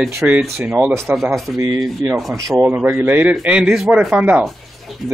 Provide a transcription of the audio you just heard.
Nitrates and all the stuff that has to be, you know, controlled and regulated. And this is what I found out.